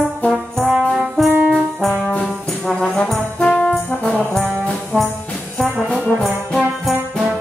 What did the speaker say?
(no speech)